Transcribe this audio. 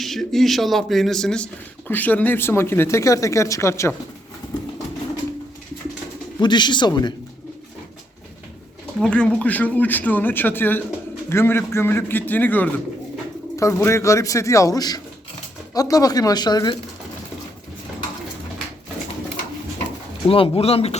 İnşallah beğenirsiniz. Kuşların hepsi makine. Teker teker çıkartacağım. Bu dişi sabuni. Bugün bu kuşun uçtuğunu, çatıya gömülüp gömülüp gittiğini gördüm. Tabi burayı garipsedi yavruş. Atla bakayım aşağıya bir. Ulan buradan bir